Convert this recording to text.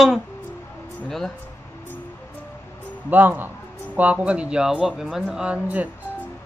Udahlah. Bang, kok aku gak dijawab? Yang mana Anz?